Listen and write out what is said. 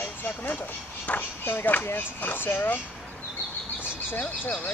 Sacramento? Then we got the answer from Sarah. Sarah, right?